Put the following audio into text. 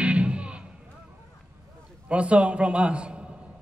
First song from us.